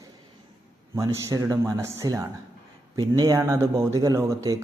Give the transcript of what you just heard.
മനുഷ്യരുടെ മനസ്സിലാണ്. പിന്നെയാണ് അത് ഭൗതിക ലോകത്തേക്ക്.